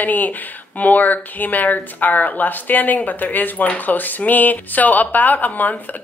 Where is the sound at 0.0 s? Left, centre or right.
Left.